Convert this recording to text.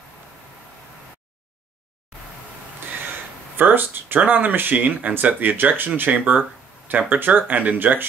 First, turn on the machine and set the ejection chamber temperature and